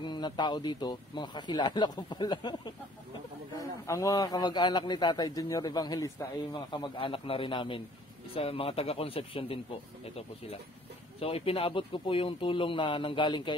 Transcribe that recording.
Na tao dito, mga kakilala ko pala. Ang mga kamag-anak ni Tatay Junior Evangelista ay mga kamag-anak na rin namin. Isa, mga taga-Concepcion din po. Ito po sila. So ipinaabot ko po yung tulong na nanggaling kay